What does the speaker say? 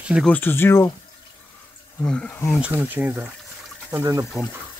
Till it goes to zero. I'm just going to change that. And then the pump.